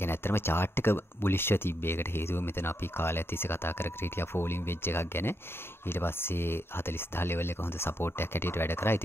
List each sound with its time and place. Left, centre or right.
0.0 s speech: left